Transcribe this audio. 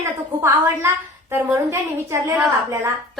ना तो खूप आवडला, तर म्हणून त्यांनी विचारलेलं होतं आपल्याला.